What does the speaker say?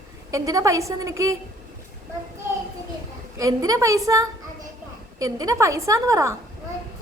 എന്തിനാ പൈസ നിനക്ക്? എന്തിനാ പൈസ? എന്തിനാ പൈസ എന്ന് പറ.